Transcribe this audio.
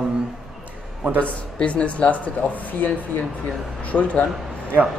Und das Business lastet auf vielen, vielen, vielen Schultern. Ja.